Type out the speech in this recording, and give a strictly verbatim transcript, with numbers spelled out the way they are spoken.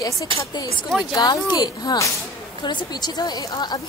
ऐसे खाते हैं इसको निकाल के। हाँ, थोड़े से पीछे जाओ। अभी।